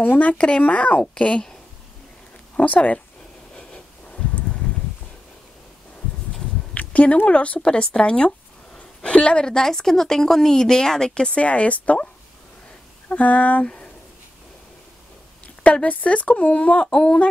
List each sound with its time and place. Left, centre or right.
0.3 s speech: left
2.5 s speech: left
4.4 s a sound: left
6.7 s a sound: left
7.2 s speech: left
8.0 s a sound: left
9.6 s speech: centre
11.2 s speech: left
13.1 s speech: left
15.4 s speech: left